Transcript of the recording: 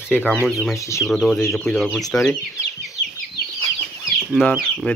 Fie cam mult, mai știi și vreo 20 de pui de la crucitoare. Dar vedem.